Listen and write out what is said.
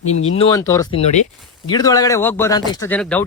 ನಿಮ್ಗೆ ಇನ್ನೂ ಒಂದು ತೋರಿಸ್ತೀನಿ ನೋಡಿ. ಗಿಡದೊಳಗಡೆ ಹೋಗ್ಬೋದಾ ಅಂತ ಎಷ್ಟೋ ಜನಕ್ಕೆ ಡೌಟ್.